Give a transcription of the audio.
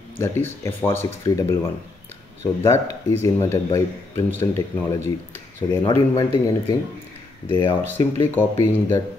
That is FR6311. So that is invented by Princeton Technology. So they are not inventing anything, they are simply copying that.